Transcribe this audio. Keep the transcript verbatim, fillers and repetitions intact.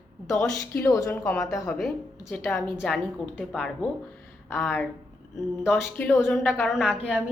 দশ কিলো ওজন কমাতে হবে, যেটা আমি জানি করতে পারবো। আর দশ কিলো ওজনটা, কারণ আগে আমি।